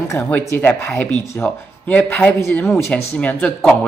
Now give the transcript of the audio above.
很可能会接在拍币之后，因为拍币是目前市面上最广为。